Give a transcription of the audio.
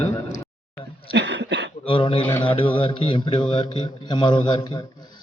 గౌరవనీయులైన ఆర్డీఓ గారికి, ఎంపీడీఓ గారికి, ఎంఆర్ఓ గారికి,